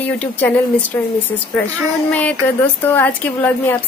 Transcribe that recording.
YouTube channel mister and Mrs Prasoon में। तो दोस्तों आज के व्लॉग में आप